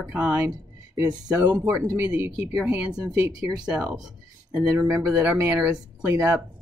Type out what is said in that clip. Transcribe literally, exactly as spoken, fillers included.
Kind. It is so important to me that you keep your hands and feet to yourselves. And then remember that our manner is clean up.